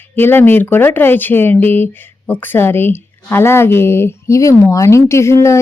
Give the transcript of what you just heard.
ఇలా మీరు కూడా ట్రై చేయండి ఒకసారి. అలాగే ఇవి మార్నింగ్ టిఫిన్లో.